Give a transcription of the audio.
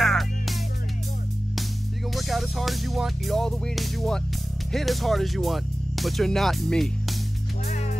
You can work out as hard as you want, eat all the Wheaties you want, hit as hard as you want, but you're not me.